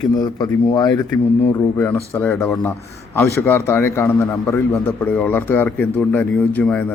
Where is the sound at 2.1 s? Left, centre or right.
Centre.